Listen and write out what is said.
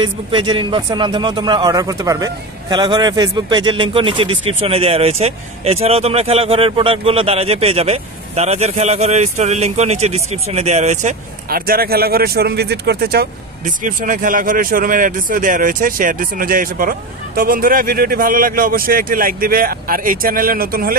Facebook পেজের ইনবক্সের মাধ্যমেও তোমরা অর্ডার করতে পারবে। খেলাঘরের ফেসবুক পেজের লিঙ্কও নিচে ডিসক্রিপশনে দেওয়া রয়েছে। এছাড়াও তোমরা খেলাঘরের প্রোডাক্টগুলো দারাজে পেয়ে যাবে। দারাজের খেলাঘরের স্টোরের লিঙ্কও নিচে ডিসক্রিপশনে দেওয়া রয়েছে। আর যারা খেলাঘরের শোরুম ভিজিট করতে চাও, ডিসক্রিপশনে খেলাঘরের শোরুমের অ্যাড্রেসও দেওয়া রয়েছে, সেই অ্যাড্রেস অনুযায়ী এসে পড়ো। তো বন্ধুরা, ভিডিওটি ভালো লাগলে অবশ্যই একটি লাইক দিবে, আর এই চ্যানেলে নতুন হলে